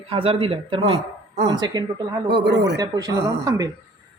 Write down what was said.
1000 दिला तर मग 1 सेकंड टोटल हा हो, बरोबर आहे. त्या पोझिशनला जाऊन थांबेल.